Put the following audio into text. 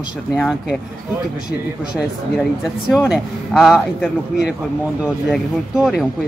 Conoscerne anche tutti i processi di realizzazione, a interloquire col mondo degli agricoltori, con quelli.